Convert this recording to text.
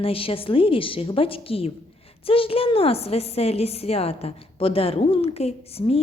Найщасливіших батьків. Це ж для нас веселі свята, подарунки, сміх.